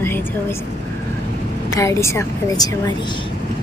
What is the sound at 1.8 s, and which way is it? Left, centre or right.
A woman's voice, centre.